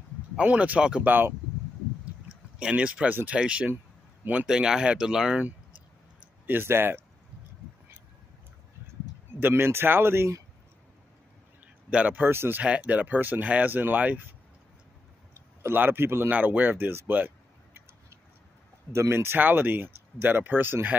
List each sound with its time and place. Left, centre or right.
0.4 s speech: centre
1.0 s speech: right
2.6 s a man's voice: centre
4.5 s speech: centre
6.4 s speech: right
9.4 s speech: right
11.6 s a man's voice: centre
12.6 s speech: centre
15.6 s speech: right
18.9 s speech: right